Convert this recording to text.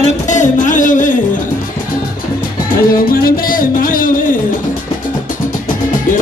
Ayo.